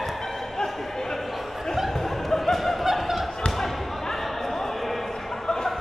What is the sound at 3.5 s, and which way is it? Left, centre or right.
Basketball bounce, centre.